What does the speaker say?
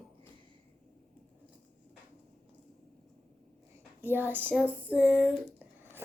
Yaşasın.